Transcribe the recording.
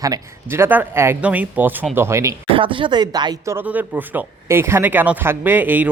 যেটা তার একদমই পছন্দ হয়নি। সাথে সাথে দায়িত্বরতদের প্রশ্ন, এখানে কেন থাকবে এই?